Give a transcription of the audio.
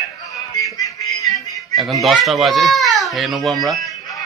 এখন 10টা বাজে, খেয়ে নেবো আমরা।